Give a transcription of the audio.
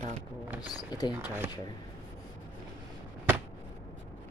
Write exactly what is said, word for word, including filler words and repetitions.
Tapos, ito yung charger.